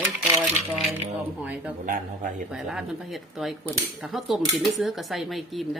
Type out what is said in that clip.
ตอยตอยออมหอยก็ โบราณเขาพาเฮ็ด หอยลาดมันพาเฮ็ดตอยก้นถ้าเฮาต้มกินซื่อๆก็ใส่ไม้จิ้มได